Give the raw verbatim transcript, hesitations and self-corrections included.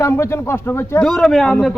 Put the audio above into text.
কাম করছেন, কষ্ট করছেন। দূর আমি আপনি।